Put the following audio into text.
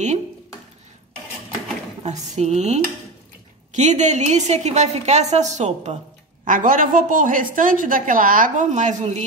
Assim. Que delícia que vai ficar essa sopa. Agora eu vou pôr o restante daquela água, mais 1